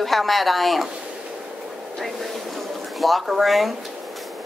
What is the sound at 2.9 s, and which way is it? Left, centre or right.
Speech, centre.